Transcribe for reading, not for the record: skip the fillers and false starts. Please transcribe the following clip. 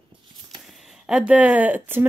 هاد.